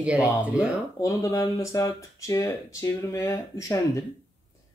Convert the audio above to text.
Gerektiriyor. Bağımlı. Onu da ben mesela Türkçe'ye çevirmeye üşendim.